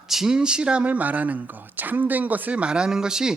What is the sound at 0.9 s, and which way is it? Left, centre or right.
Speech, right.